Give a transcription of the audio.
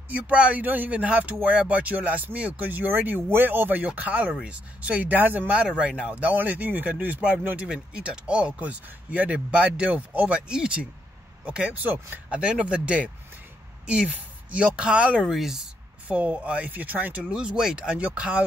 You probably don't even have to worry about your last meal because you're already way over your calories. So it doesn't matter right now. The only thing you can do is probably not even eat at all because you had a bad day of overeating. Okay, so at the end of the day, if your calories for if you're trying to lose weight and your